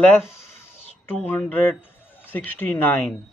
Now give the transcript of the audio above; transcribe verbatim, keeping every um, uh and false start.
Less two hundred sixty-nine.